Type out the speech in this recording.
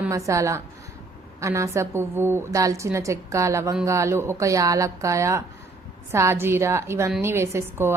మసాలా, అనాస పువ్వు, దాల్చిన చెక్క, లవంగాలు, ఒక యాలక్కాయ, సాజీరా ఇవన్నీ వేసేసుకోవాలి.